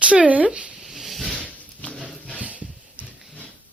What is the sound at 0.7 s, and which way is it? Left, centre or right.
Dog, centre.